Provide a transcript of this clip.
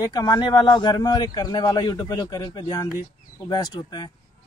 एक कमाने वाला हो घर में और एक करने वाला यूट्यूब पे जो करियर पे ध्यान दे, वो बेस्ट होता है।